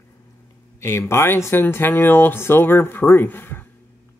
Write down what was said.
A bicentennial silver proof.